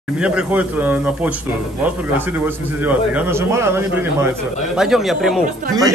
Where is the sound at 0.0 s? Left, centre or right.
Centre.